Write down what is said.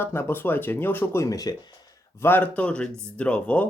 Bo słuchajcie, nie oszukujmy się, warto żyć zdrowo.